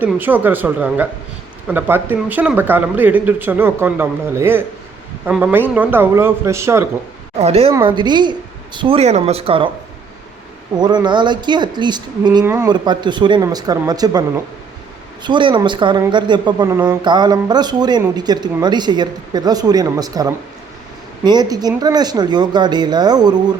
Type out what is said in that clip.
நிமிஷம் உட்கார சொல்கிறாங்க. அந்த 10 நிமிஷம் நம்ம காலம்பர எழுந்திரிச்சோன்னே உட்காந்தோம்னாலே நம்ம மைண்ட் வந்து அவ்வளோ ஃப்ரெஷ்ஷாக இருக்கும். அதே மாதிரி சூரிய நமஸ்காரம் ஒரு நாளைக்கு at least minimum ஒரு 10 சூரிய நமஸ்காரமாச்சும் பண்ணணும். சூரிய நமஸ்காரங்கிறது எப்போ பண்ணணும்? காலம்பர சூரியன் உதிக்கிறதுக்கு முன்னாடி செய்கிறதுக்கு பேர் தான் சூரிய நமஸ்காரம். நேற்றுக்கு இன்டர்நேஷ்னல் யோகா டேயில் ஒரு ஊர்.